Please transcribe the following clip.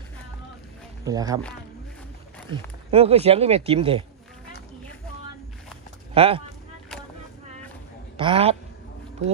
นี่แหละครับ เออ คือเสียงคือแม่ติ๋มเถอะ ฮะ ปาด